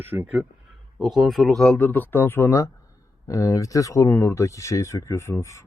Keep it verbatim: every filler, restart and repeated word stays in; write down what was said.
Çünkü. O konsolu kaldırdıktan sonra e, vites kolunun oradaki şeyi söküyorsunuz.